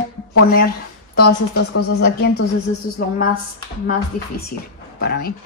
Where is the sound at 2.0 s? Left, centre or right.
Left.